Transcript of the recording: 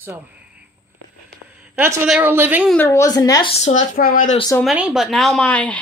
So that's where they were living. There was a nest, so that's probably why there was so many. But now my